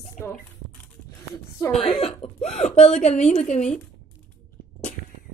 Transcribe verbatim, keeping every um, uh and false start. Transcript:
Stuff. Sorry. Well, look at me, look at me.